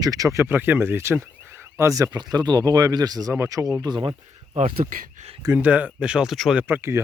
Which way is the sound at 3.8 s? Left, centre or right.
Right.